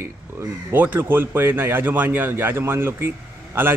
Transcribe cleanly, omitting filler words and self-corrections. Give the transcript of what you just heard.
బోట్లు కోల్పోయిన యాజమాన్యులకి, అలాగే.